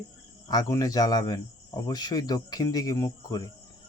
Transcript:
আগুনে জ্বালাবেন, অবশ্যই দক্ষিণ দিকে মুখ করে।